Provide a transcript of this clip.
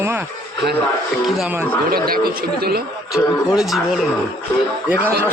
তোমার হ্যাঁ। কি দাম আছে? ওটা দেখো, ছবি তোলো। ছবি করেছি, বলো না এখানে সব।